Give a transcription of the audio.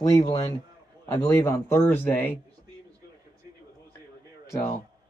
Cleveland, I believe, on Thursday. So.